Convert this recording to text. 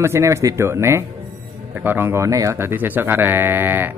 Mesine wis didokne teko ronggone ya, dadi sesuk karek.